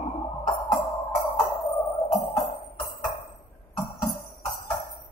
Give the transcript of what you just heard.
(no speech)